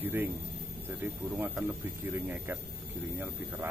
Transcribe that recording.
Giring. Jadi burung akan lebih giring ngeket, giringnya lebih keras.